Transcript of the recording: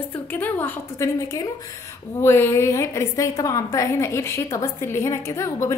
بس وكده، وهحطه تاني مكانه، وهيبقى لسه طبعا بقى هنا إيه الحيطة بس اللي هنا كده وباب.